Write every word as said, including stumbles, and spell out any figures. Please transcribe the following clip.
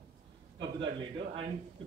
Come to that later. And to